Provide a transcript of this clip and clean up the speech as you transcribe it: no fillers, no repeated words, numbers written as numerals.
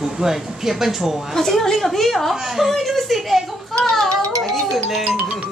ด้วยพี่แอปเปิลโชว์ฮะ อ๋อจริงเหรอเรียนกับพี่เหรอ ใช่ เฮ้ยนี่เป็นศิษย์เอกของข้า ในที่สุดเลย